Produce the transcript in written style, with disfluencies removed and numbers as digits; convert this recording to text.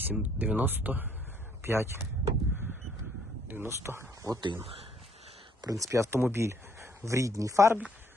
95, 91. В принципі, автомобіль в рідній фарбі.